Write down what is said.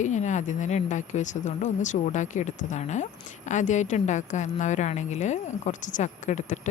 ഞാൻ ആദ്യം തന്നെ ഉണ്ടാക്കി വെച്ചതുകൊണ്ട് ഒന്ന് ചൂടാക്കി എടുത്തതാണ്. ആദ്യമായിട്ട് ഉണ്ടാക്കുന്നവരാണെങ്കിൽ കുറച്ച് ചക്ക എടുത്തിട്ട്.